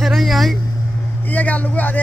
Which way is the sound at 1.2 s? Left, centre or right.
Left.